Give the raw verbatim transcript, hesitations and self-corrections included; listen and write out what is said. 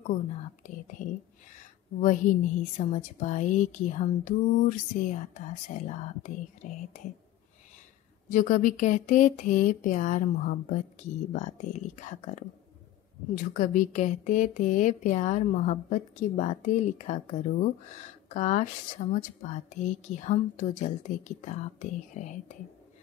को नापते थे, वही नहीं समझ पाए कि हम दूर से आता सैलाब देख रहे थे। जो कभी कहते थे प्यार मोहब्बत की बातें लिखा करो, जो कभी कहते थे प्यार मोहब्बत की बातें लिखा करो, काश समझ पाते कि हम तो जलते किताब देख रहे थे।